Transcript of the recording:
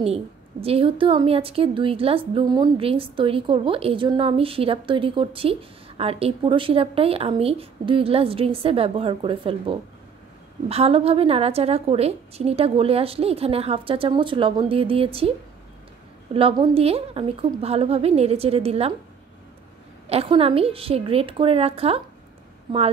যেহেতু আমি আজকে 2 glass blue moon drinks তৈরি করব, এই জন্য আমি সিরাপ তৈরি করছি, আর এই পুরো সিরাপটাই আমি 2 গ্লাস ড্রিঙ্কসে ব্যবহার করে ফেলবো। ভালোভাবে নাড়াচাড়া করে চিনিটা গলে আসলে এখানে হাফ চা চামচ লবণ দিয়ে দিয়েছি। লবণ দিয়ে আমি খুব ভালোভাবে নেড়েচেড়ে দিলাম। এখন আমি সে গ্রেট করে রাখা মাল।